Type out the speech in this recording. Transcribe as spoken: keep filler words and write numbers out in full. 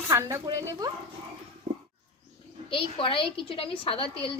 ঠান্ডা করে নেব। এই কড়াইয়ে কিছুটা আমি সাদা তেল।